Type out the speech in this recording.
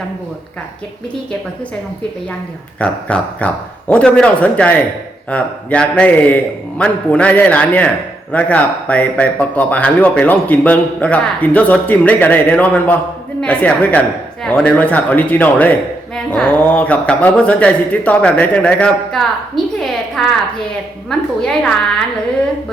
กันบูดก็เก็บวิธีเก็บก็คือใส่ช่องฟรีซไปอย่างเดียว ครับครับครับโอ้ถ้าพี่น้องสนใจครับอยากได้มันปูหน้ายายหลานเนี่ยนะครับไปประกอบอาหารหรือว่าไปลองกินเบิ้งนะครับ ค่ะ กินสดๆจิ้มเลยก็ได้แน่นอนแมันบ่ แม่น ก็แซ่บคือกัน แซ่บ อ๋อในรสชาติ original เลย แม่นค่ะ อ๋อครับครับเอาเพื่อนสนใจสิติดต่อแบบไหนจังไดครับ ก็มีเพจค่ะ เพจมันปูยายหลานหรือเบ